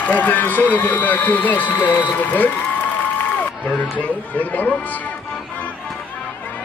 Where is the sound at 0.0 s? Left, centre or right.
Left.